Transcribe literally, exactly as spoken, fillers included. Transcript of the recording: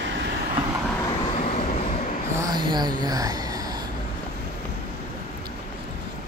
Ай-яй-яй.